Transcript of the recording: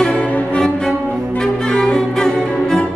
(no speech)